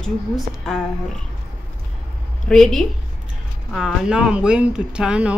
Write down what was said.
Njugus are ready. Now I'm going to turn